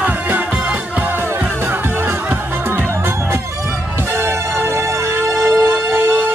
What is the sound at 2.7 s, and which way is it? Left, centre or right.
Music, right.